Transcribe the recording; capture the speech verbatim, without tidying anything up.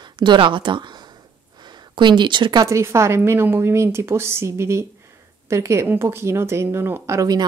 dorata. Quindi cercate di fare meno movimenti possibili perché un pochino tendono a rovinare.